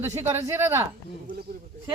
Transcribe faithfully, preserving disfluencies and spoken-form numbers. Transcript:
শিকড়ে জিরাদা।